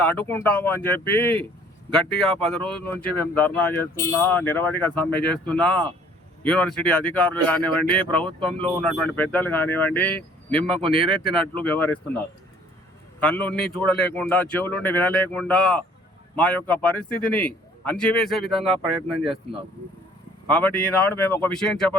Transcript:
అడ్డుకుంటాము అని చెప్పి గట్టిగా 10 రోజుల నుంచి మేము ధర్నా చేస్తున్నా, నిరవధిక సమ్మె చేస్తున్నా. యూనివర్సిటీ అధికారులు కానివ్వండి, ప్రభుత్వంలో ఉన్నటువంటి పెద్దలు కానివ్వండి, నిమ్మకు నీరెత్తినట్లు వ్యవహరిస్తున్నారు. కళ్ళుని చూడలేకుండా, చెవులుండి వినలేకుండా మా యొక్క పరిస్థితిని అణచివేసే విధంగా ప్రయత్నం చేస్తున్నారు. కాబట్టి ఈనాడు మేము ఒక విషయం చెప్ప.